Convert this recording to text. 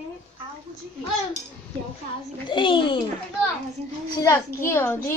Algo de risco, que é o caso Tem esse daqui, ó, de.